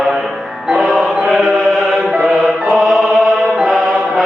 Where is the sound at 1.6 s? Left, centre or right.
Centre.